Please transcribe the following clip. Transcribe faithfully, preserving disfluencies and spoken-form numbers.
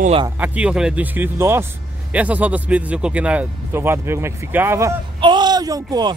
Vamos lá, aqui é uma caminhonete do inscrito nosso. Essas rodas pretas eu coloquei na trovada pra ver como é que ficava. Ô, João Costa!